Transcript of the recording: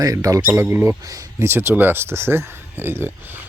ডালপালাগুলো নিচে চলে আসতেছে। এই যে।